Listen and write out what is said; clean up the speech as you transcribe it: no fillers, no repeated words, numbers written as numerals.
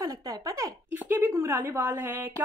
लगता है, पता है। इसके भी घुंघराले बाल है, क्या।